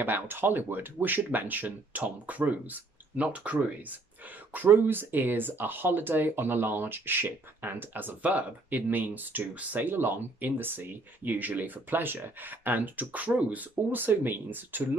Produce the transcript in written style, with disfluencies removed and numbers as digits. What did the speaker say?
About Hollywood, we should mention Tom Cruise, not Cruise. Cruise is a holiday on a large ship, and as a verb, it means to sail along in the sea, usually for pleasure, and to cruise also means to